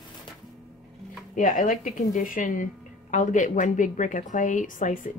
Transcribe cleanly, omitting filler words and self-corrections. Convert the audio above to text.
Yeah, I like to condition. I'll get one big brick of clay, slice it